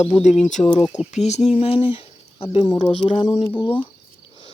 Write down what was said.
Буде він цього року пізній в мене, аби морозу рано не було.